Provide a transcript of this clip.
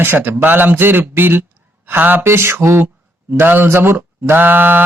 সাথে বালাম জের বিল, হা পেশ হু, দাল জাবর দা।